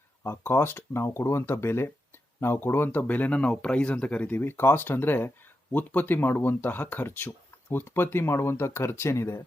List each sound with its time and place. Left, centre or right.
0.3 s speech: left
3.0 s speech: centre; by 9.4 s left